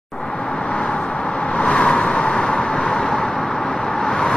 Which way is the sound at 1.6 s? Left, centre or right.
Left.